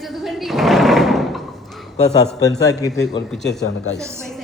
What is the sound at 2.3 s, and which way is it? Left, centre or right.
A man's voice, centre.